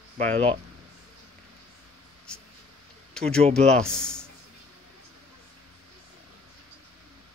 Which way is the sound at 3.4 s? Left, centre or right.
Centre.